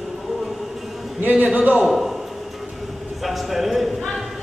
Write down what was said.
Nie, nie, do dołu. Za 4?